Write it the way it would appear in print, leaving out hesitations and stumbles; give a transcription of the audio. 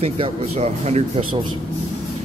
Think that was 100 pesos.